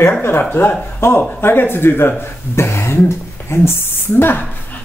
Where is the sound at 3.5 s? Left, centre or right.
Left.